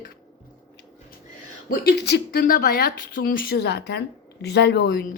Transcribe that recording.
Bu ilk çıktığında bayağı tutulmuştu zaten. Güzel bir oyundu.